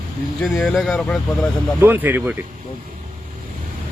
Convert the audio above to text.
Engine येयलें काय रोखडेच 15 जाता? दोन फेरीबोटी. दोन.